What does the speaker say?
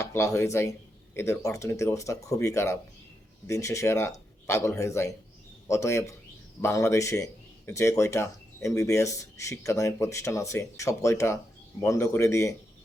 টাকলা হয়ে যায়। এদের অর্থনৈতিক অবস্থা খুবই খারাপ, দিন শেষে এরা পাগল হয়ে যায়। অতএব বাংলাদেশে যে কয়টা এমবিবিএস শিক্ষাদানের প্রতিষ্ঠান আছে সব কয়টা বন্ধ করে দিয়ে।